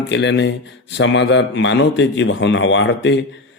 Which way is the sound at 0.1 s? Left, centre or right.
Left.